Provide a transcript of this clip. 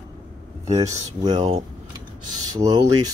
This will slowly,